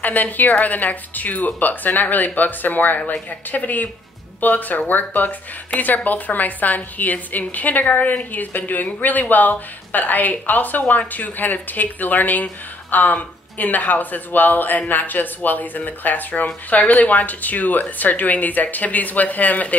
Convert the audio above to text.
And then here are the next two books. They're not really books, they're more like activity books or workbooks. These are both for my son. He is in kindergarten. He has been doing really well, but I also want to kind of take the learning in the house as well and not just while he's in the classroom. So I really wanted to start doing these activities with him.